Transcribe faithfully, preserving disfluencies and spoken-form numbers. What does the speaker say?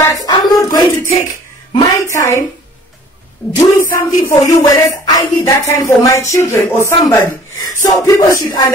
But I'm not going to take my time doing something for you, whereas I need that time for my children or somebody. So people should understand.